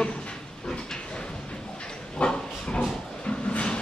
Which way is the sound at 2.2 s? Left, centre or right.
Left.